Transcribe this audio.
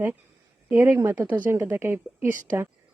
ಏರೆಗ್ ಮಾತ ತೊಜಂಕದ ಕೈಪು ಇಷ್ಟ.